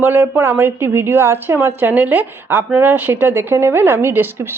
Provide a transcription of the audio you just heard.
সিম্বলের পর আমার একটি ভিডিও আছে আমার চ্যানেলে, আপনারা সেটা দেখে নেবেন। আমি ডেসক্রিপশন।